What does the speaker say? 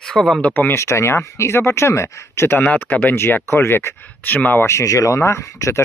Schowam do pomieszczenia i zobaczymy, czy ta natka będzie jakkolwiek trzymała się zielona, czy też